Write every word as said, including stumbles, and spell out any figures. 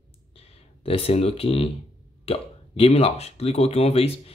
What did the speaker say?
Descendo aqui, aqui ó, Game Launcher. Clicou aqui uma vez.